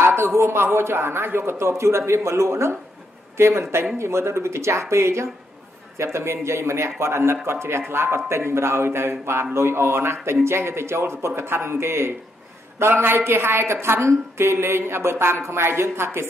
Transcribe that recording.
ទៅហួមកហួចុះអាណាយកកតបជូតអត់រៀបមកលក់ហ្នឹងគេមិនទិញគេមើលទៅដូចវាកាចាស់ពេកចឹងស្រាប់តែមានយាយម្នាក់គាត់អាណិតគាត់ជ្រះថ្លាគាត់ទិញបណ្ដោយទៅបានលុយអណាស់ទិញចេះទៅចូលសពុតកឋិនគេដល់ថ្ងៃគេហែកឋិនគេលេងបើតាមខ្មែរយើងថាគេ។